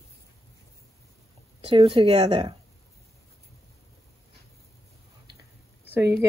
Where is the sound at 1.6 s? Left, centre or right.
Centre.